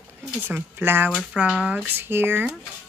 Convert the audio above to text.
Got some flower frogs here.